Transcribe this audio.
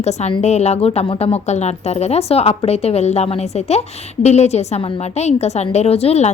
ఇంకా సండే ఎలాగో టమోటా మొక్కలు నాటుతారు కదా, సో అప్పుడైతే వెళ్దామనేసి అయితే డిలే చేసామన్నమాట. ఇంకా సండే రోజు.